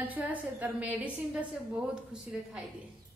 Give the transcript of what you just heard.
ଛୁଆ, ସେ ତାର ମେଡିସିନଟା ସେ ବହୁତ ଖୁସିରେ ଖାଇଦିଏ।